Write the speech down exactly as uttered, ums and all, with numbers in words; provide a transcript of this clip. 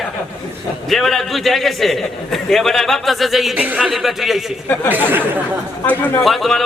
যে বেটা দুইটা গেছে, এ বেটা ভাবতাছে যে ইদিন খালি পেট হয়ে যাইছে। তোমার।